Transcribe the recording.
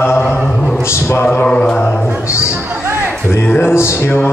But our eyes didn't show.